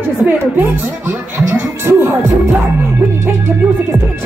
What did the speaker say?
Just spinner, bitch. Too hard, too dark. When you paint your music, it's getting.